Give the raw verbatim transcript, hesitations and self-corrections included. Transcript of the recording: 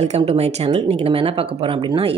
Welcome to my channel. இன்றைக்கி நம்ம என்ன பார்க்க போகிறோம் அப்படின்னா,